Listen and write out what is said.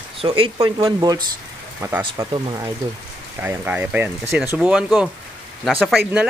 So 8.1 volts, mataas pa to mga idol. Kayang-kaya pa yan. Kasi nasubukan ko, nasa 5 na lang.